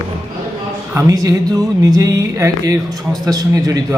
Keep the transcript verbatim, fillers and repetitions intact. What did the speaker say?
আমি যেহেতু নিজেই এর সংস্থার সঙ্গে জড়িত।